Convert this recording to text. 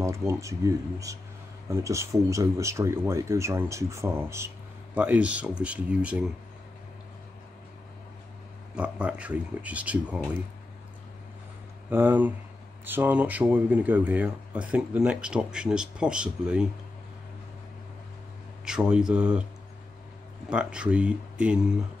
I'd want to use, and it just falls over straight away. It goes round too fast. That is obviously using that battery, which is too high. So I'm not sure where we're going to go here. I think the next option is possibly try the battery in.